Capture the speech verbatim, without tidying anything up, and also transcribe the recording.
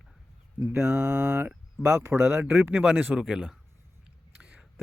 बाग फोडायला ड्रीपनी पाणी सुरू केलं.